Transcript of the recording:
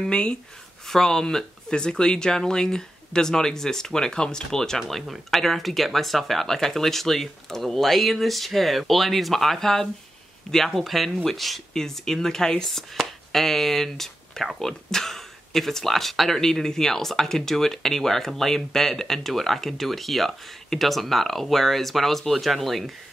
Me from physically journaling does not exist when it comes to bullet journaling. I don't have to get my stuff out. Like, I can literally lay in this chair. All I need is my iPad, the Apple Pen, which is in the case, and power cord if it's flat. I don't need anything else. I can do it anywhere. I can lay in bed and do it. I can do it here. It doesn't matter. Whereas when I was bullet journaling,